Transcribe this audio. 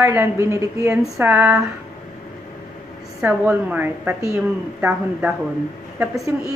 Garland, binili ko yan sa Walmart, pati yung dahon-dahon. Tapos yung